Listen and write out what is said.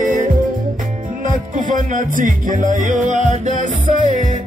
Nakufa natikela yo adasa ye.